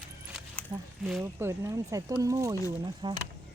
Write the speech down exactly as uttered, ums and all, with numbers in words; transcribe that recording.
ค่ะเดี๋ยวเปิดน้ำใส่ต้นโม่อยู่นะคะ